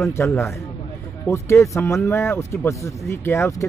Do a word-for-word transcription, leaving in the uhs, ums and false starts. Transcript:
चल रहा है, उसके संबंध में उसकी वस्तुस्थिति क्या है, उसके।